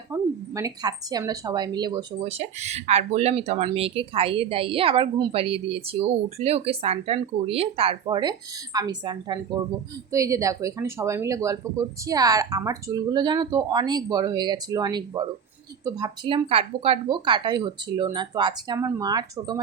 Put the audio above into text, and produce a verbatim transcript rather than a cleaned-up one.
এখন মানে খাচ্ছি আমরা সবাই মিলে বসে বসে। আর বললামই তো আমার মেয়েকে খাইয়ে দাইয়ে আবার ঘুম পাড়িয়ে দিয়েছি। ও উঠলে ওকে স্নান টান করিয়ে তারপরে আমি স্নান টান করবো। তো এই যে দেখো এখানে সবাই মিলে গল্প করছি। আর আমার চুলগুলো জানো তো অনেক বড় হয়ে গেছিলো, অনেক বড়। তো ভাবছিলাম কাটবো কাটবো, কাটাই হচ্ছিলো না। তো আজকে আমার মা আর ছোটো।